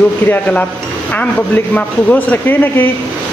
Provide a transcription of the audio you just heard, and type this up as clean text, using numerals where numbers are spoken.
यो क्रियाकलाप आम पब्लिकमा पुगोस् र केही न केही।